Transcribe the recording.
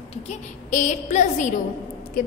ठीक है, 8 प्लस 0।